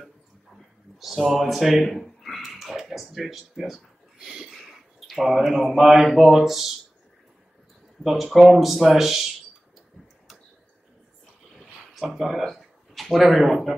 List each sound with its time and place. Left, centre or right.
0.9 s speech: centre
2.4 s speech: centre
4.2 s a sound: centre
5.0 s speech: centre
8.0 s speech: centre
11.5 s a sound: centre
12.5 s speech: centre